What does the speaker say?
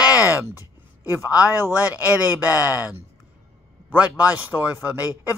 Damned if I let any man write my story for me. If